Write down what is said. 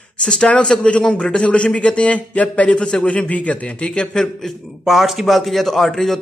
Systemic circulation को हम greater circulation भी कहते हैं या पेरिफेरल सर्कुलेशन भी कहते हैं, ठीक है। फिर पार्ट्स की बात की जाए तो आर्टरीज।